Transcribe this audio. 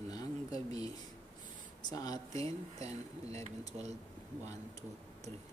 Ng gabi. Sa atin, 10, 11, 12, 1, 2, 3.